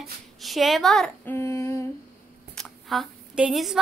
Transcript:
Şey var. Ha, deniz var.